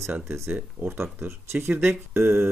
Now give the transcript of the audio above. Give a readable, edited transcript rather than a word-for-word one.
Sentezi ortaktır. Çekirdek.